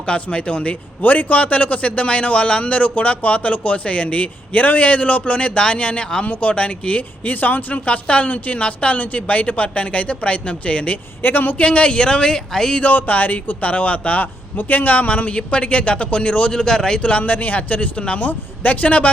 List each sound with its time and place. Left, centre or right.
0.0 s a man's voice: left
1.0 s a man's voice: left
11.2 s speech: left
11.6 s a man's voice: left; by 12.7 s centre
12.7 s a man's voice: left
16.6 s speech: centre
17.0 s a man's voice: left
17.2 s a man's voice: left
18.2 s a man's voice: left